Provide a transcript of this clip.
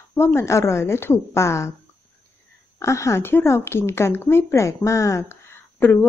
ว่ามันอร่อยและถูกปาก อาหารที่เรากินกันก็ไม่แปลกมาก หรือ